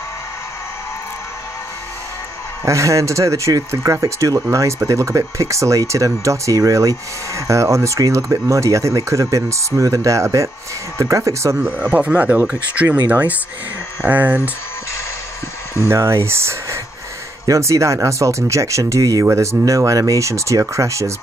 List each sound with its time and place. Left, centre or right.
2.6 s speech: right
11.9 s speech: centre
14.0 s speech: right
15.9 s speech: right
19.2 s speech: right